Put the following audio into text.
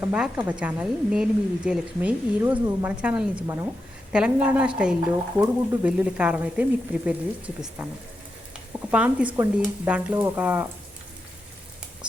Back our channel. నేను మీ విజయలక్ష్మి. ఈరోజు మన ఛానల్ నుంచి మనం తెలంగాణ స్టైల్లో కోడిగుడ్డు వెల్లుల్లి కారం అయితే మీకు ప్రిపేర్ చేసి చూపిస్తాను. ఒక పాన్ తీసుకోండి. దాంట్లో ఒక